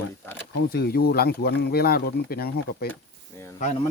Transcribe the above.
เขาซื้ออยู่หลังสวนเวลารถมันเป็นหยังเขาก็ไป แม่น ถ่ายน้ำมัน